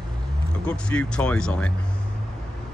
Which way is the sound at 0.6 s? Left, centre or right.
Centre.